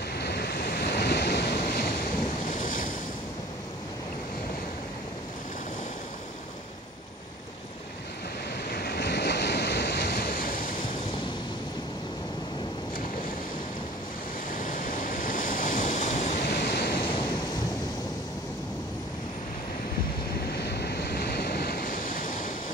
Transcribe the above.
(no speech)